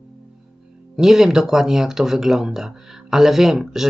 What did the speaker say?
Nie wiem dokładnie, jak to wygląda, ale wiem, że